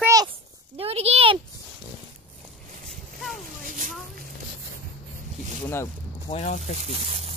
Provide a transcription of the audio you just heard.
Chris, do it again. Keep, no, point on Christy.